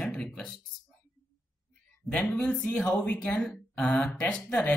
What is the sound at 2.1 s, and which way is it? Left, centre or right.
Speech, centre.